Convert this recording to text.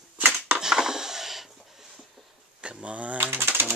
Come on, come